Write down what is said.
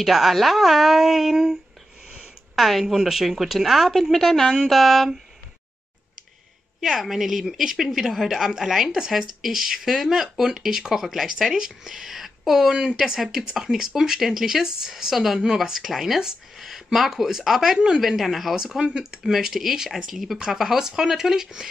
Wieder allein. Einen wunderschönen guten Abend miteinander. Ja, meine Lieben, ich bin wieder heute Abend allein. Das heißt, ich filme und ich koche gleichzeitig. Und deshalb gibt's auch nichts Umständliches, sondern nur was Kleines. Marco ist arbeiten und wenn der nach Hause kommt, möchte ich als liebe, brave Hausfrau natürlich